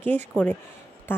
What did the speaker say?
জিজ্ঞেস করে।